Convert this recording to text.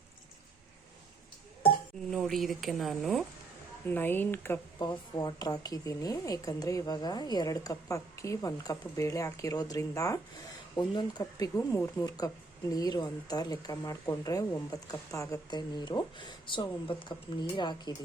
ನೋಡಿ, ಇದಕ್ಕೆ ನಾನು 9 cup of water ಹಾಕಿದ್ದೀನಿ. ಏಕೆಂದರೆ ಇವಾಗ 2 ಕಪ್ ಅಕ್ಕಿ, 1 ಕಪ್ ಬೇಳೆ ಹಾಕಿರೋದ್ರಿಂದ ಒಂದೊಂದು ಕಪ್ಪಿಗೂ 3 3 ಕಪ್ ನೀರು ಅಂತ ಲೆಕ್ಕ ಮಾಡಿಕೊಂಡ್ರೆ 9 ಕಪ್ ಆಗುತ್ತೆ ನೀರು. ಸೊ 9 ಕಪ್ ನೀರು ಹಾಕಿದ್ದೀನಿ.